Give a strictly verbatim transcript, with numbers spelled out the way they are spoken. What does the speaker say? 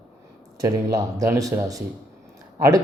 சரிங்களா? தனுசு ராசி. அடுத்து.